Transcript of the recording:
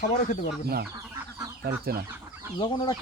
খাবারও খেতে পারবে না। না, পারছে না। যখন ওরা।